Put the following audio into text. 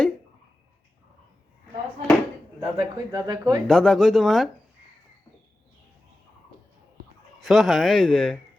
দাদা কই, দাদা কই, দাদা কই তোমার? সোহা, এই যে।